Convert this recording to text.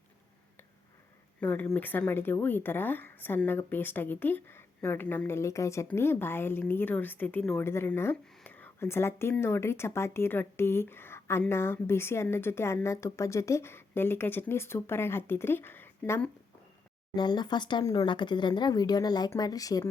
ನೋಡಿರಿ, ಮಿಕ್ಸರ್ ಮಾಡಿದೆವು, ಈ ಥರ ಸಣ್ಣಗೆ ಪೇಸ್ಟ್ ಆಗೈತಿ. ನೋಡಿರಿ, ನಮ್ಮ ನೆಲ್ಲಿಕಾಯಿ ಚಟ್ನಿ ಬಾಯಲ್ಲಿ ನೀರು ಉರಿಸ್ತೈತಿ ನೋಡಿದ್ರನ. ಒಂದ್ಸಲ ತಿಂದು ನೋಡಿರಿ. ಚಪಾತಿ, ರೊಟ್ಟಿ, ಅನ್ನ, ಬಿಸಿ ಅನ್ನದ ಜೊತೆ, ಅನ್ನ ತುಪ್ಪದ ಜೊತೆ ನೆಲ್ಲಿಕಾಯಿ ಚಟ್ನಿ ಸೂಪರಾಗಿ ಹತ್ತೈತ್ರಿ. ನಮ್ಮ ಚಾನಲ್ನ ಫಸ್ಟ್ ಟೈಮ್ ನೋಡಾಕತ್ತಿದ್ರಂದ್ರೆ ವಿಡಿಯೋನ ಲೈಕ್ ಮಾಡಿರಿ, ಶೇರ್.